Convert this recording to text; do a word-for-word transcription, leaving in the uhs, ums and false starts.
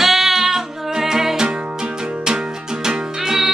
Valerie.